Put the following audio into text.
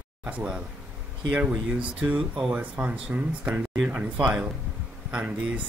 as well. Here we use two OS functions, scandir and file, and this